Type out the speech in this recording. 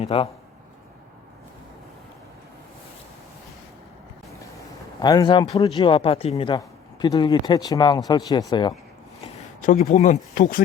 안산 푸르지오 아파트입니다. 비둘기 퇴치망 설치했어요. 저기 보면 독수리.